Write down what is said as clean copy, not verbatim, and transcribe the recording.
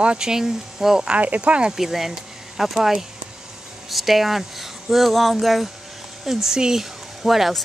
Watching. Well, it probably won't be the end. I'll probably stay on a little longer and see what else.